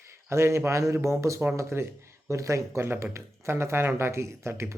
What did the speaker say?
അത് കഴിഞ്ഞ് പാനൂർ ബോംബ് സ്ഫോടനത്തിൽ ഒരുത്തൻ കൊല്ലപ്പെട്ട്, തന്നെത്താനെ ഉണ്ടാക്കി തട്ടിപ്പ്.